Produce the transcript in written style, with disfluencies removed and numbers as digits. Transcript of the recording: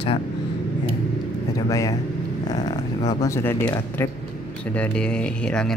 Ya, kita coba ya. Walaupun sudah di trip, sudah dihilangin.